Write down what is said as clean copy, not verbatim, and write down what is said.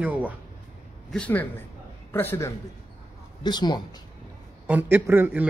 Ñoo wax gis nañ ne président bi this month on April.